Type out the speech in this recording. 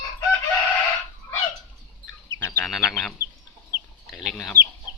หน้าตาน่ารักนะครับ ไก่เล็กนะครับ